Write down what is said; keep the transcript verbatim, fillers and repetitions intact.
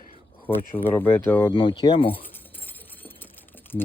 Хочу зробити одну тему.